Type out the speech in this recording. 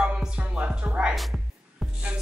Problems from left to right. And